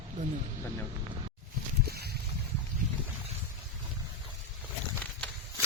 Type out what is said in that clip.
धन्यवाद. धन्यवाद.